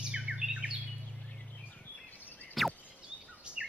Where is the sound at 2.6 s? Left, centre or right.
Centre.